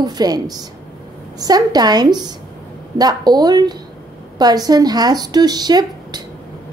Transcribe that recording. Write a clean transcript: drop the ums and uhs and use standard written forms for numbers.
Friends. Sometimes the old person has to shift.